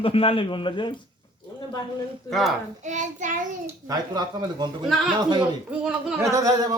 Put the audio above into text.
না নিব আমরা যে। কার? তাই তোর আত্মার মধ্যে গন্ধ করে না, না।